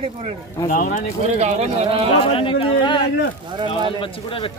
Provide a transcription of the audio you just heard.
गावरान बच्चे कुठे भेटतात?